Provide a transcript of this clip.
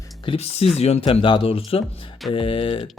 Klipsiz yöntem daha doğrusu.